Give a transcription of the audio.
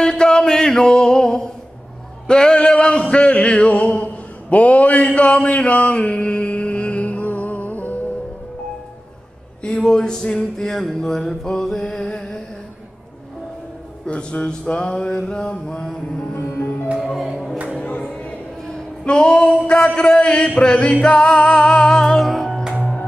El camino del Evangelio voy caminando y voy sintiendo el poder que se está derramando. Nunca creí predicar.